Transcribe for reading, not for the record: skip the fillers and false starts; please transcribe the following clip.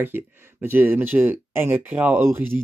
Met zijn enge kraaloogjes die.